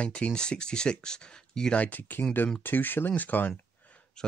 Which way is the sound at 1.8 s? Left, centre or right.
Left.